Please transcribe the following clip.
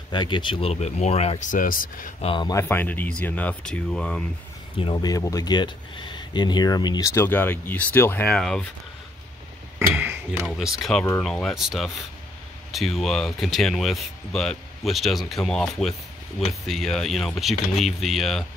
That gets you a little bit more access. I find it easy enough to, you know, be able to get in here. I mean, you still have, you know, this cover and all that stuff to contend with, but which doesn't come off with the, you know, but you can leave the